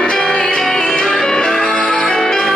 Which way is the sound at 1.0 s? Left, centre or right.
Centre.